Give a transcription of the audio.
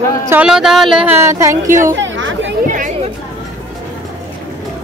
চলো তাহলে, হ্যাঁ thank you.